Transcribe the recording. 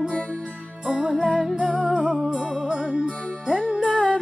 All alone. And